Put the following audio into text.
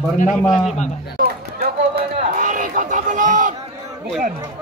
Bernama Bukan.